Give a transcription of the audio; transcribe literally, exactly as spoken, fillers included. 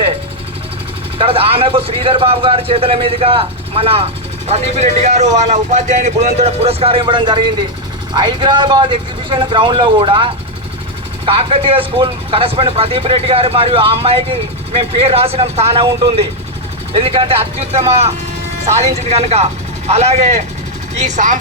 తర్వాత ఆమెకు శ్రీధర్ బాబు గారి చేతుల మీదుగా మన ప్రదీప్ రెడ్డి గారు వాళ్ళ ఉపాధ్యాయుని బృందంతో పురస్కారం ఇవ్వడం జరిగింది. హైదరాబాద్ ఎగ్జిబిషన్ గ్రౌండ్లో కూడా కాకతీయ స్కూల్ కరస్పాండెంట్ ప్రదీప్ రెడ్డి గారు మరియు ఆ అమ్మాయికి మేము పేరు రాసిన స్థానం ఉంటుంది, ఎందుకంటే అత్యుత్తమ సాధించింది కనుక. అలాగే ఈ సాం.